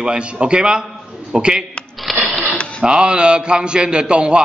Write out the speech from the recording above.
关系，OK 吗？OK。然后呢，康轩的动画。